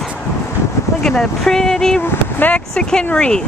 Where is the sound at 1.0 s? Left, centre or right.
Centre.